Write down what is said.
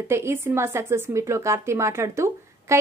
ఈ cinema success meet లో కార్తీ మాట్లాడుతూ,